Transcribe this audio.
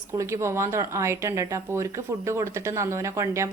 സ്കൂളിലേക്ക് പോകാൻ ആയിട്ടുണ്ട് കേട്ടോ. അപ്പോൾ അവർക്ക് ഫുഡ് കൊടുത്തിട്ട് നന്ദുവിനെ കൊണ്ടുവരാൻ.